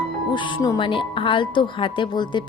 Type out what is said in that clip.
উষ্ণ মানে আলতো হাতে বলতে।